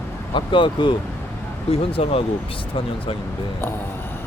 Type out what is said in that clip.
아까 그 현상하고 비슷한 현상인데. 아.